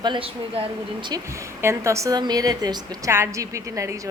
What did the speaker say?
సుబ్బలక్ష్మి గారి గురించి ఎంత వస్తుందో మీరే తెలుసుకో, చాట్ జీపీటీని అడిగి.